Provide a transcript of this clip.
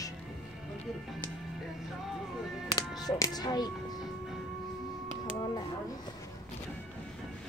So tight. How about now?